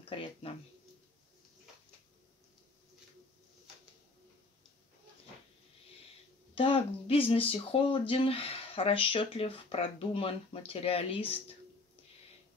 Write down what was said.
Конкретно. Так, в бизнесе холоден, расчетлив, продуман, материалист.